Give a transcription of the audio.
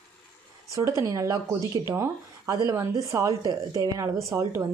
சுடு தண்ணி நல்லா கொதிக்கட்டும். அதில் வந்து சால்ட்டு, தேவையான அளவு சால்ட்டு வந்து.